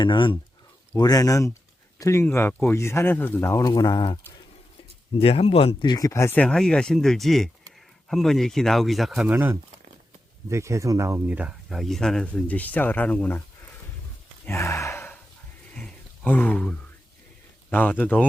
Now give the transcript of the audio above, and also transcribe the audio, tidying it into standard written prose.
올해는 틀린 것 같고 이 산에서도 나오는구나. 이제 한번 이렇게 발생하기가 힘들지 한번 이렇게 나오기 시작하면은 이제 계속 나옵니다. 야, 이 산에서 이제 시작을 하는구나. 야, 어휴, 나와도 너무.